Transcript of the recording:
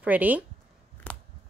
Pretty.